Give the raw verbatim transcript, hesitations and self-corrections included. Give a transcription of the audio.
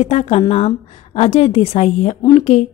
पिता का नाम अजय देसाई है। उनके।